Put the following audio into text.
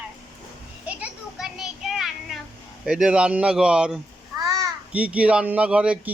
এটা দোকানে, এটা রান্না। এটা রান্নাঘর। কি কি রান্নাঘরে কি?